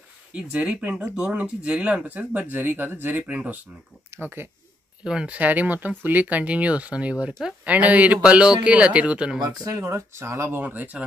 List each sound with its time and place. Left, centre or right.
0.3 s speech: centre
5.0 s speech: centre
9.4 s speech: right
9.8 s speech: right
10.6 s speech: right